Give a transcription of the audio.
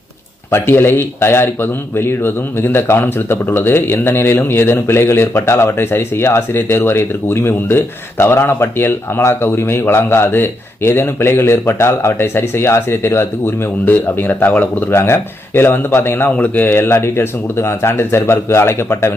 பட்டியலை தயாரிப்பதும் வெளியிடுவதும் மிகுந்த கவனம் செலுத்தப்பட்டுள்ளது. எந்த நிலையிலும் ஏதேனும் பிழைகள் ஏற்பட்டால் அவற்றை சரி செய்ய ஆசிரியர் தேர்வு வாரியத்திற்கு உரிமை உண்டு. தவறான பட்டியல் அமலாக்க உரிமை வழங்காது. ஏதேனும் பிழைகள் ஏற்பட்டால் அவற்றை சரி செய்ய ஆசிரியர் தேர்வு வாரியத்துக்கு உரிமை உண்டு அப்படிங்கிற தகவலை கொடுத்துருக்காங்க. இதில் வந்து பார்த்தீங்கன்னா உங்களுக்கு எல்லா டீட்டெயில்ஸும் கொடுத்துருக்காங்க. சான்றிதழ் சரிபார்ப்பு அழைக்கப்பட்ட.